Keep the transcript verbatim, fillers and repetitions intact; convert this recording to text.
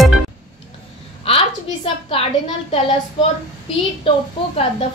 Archbishop cardinal Telesphore P Toppo का।